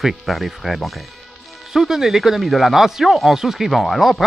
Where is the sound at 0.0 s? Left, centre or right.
Centre.